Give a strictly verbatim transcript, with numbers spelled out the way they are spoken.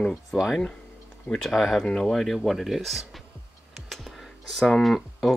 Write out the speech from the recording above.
Vine, which I have no idea what it is. Some